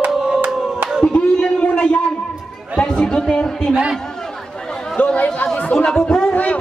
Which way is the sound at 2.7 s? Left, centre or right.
Centre.